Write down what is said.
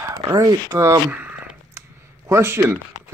All right, question.